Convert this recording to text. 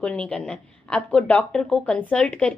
नहीं करना है। आपको डॉक्टर को कंसल्ट करके।